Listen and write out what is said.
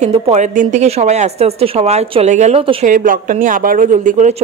কিন্তু পরের দিন থেকে সবাই আস্তে আস্তে সবাই চলে গেল। তো সেই ব্লগটা নিয়ে আবারও জলদি করে।